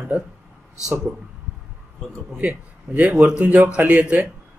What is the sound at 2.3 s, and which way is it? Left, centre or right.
A man's voice, right.